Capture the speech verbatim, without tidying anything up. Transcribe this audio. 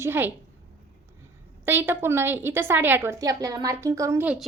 आहे. तर इथं पूर्ण इथं साडेआठवरती आपल्याला मार्किंग करून घ्यायची.